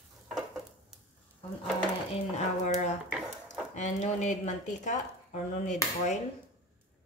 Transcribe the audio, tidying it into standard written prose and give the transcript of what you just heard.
In our and no need mantika or no need oil.